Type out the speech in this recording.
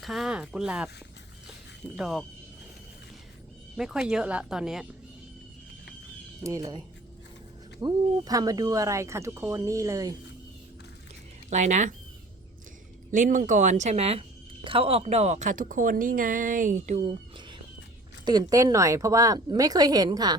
ค่ะกุหลาบ ดอก ไม่ค่อยเยอะละตอนนี้ นี่เลย อู้พามาดูอะไรคะทุกคนนี่เลย อะไรนะ ลิ้นมังกรใช่ไหมเขาออกดอกค่ะทุกคนนี่ไง ดู ตื่นเต้นหน่อยเพราะว่าไม่เคยเห็นค่ะ